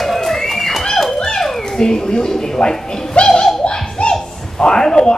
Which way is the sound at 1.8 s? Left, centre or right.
Left.